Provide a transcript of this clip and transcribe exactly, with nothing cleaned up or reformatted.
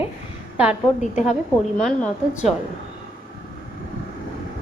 তারপর দিতে হবে পরিমাণ মতো জল।